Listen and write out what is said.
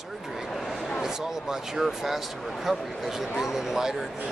Surgery, it's all about your faster recovery because you'll be a little lighter.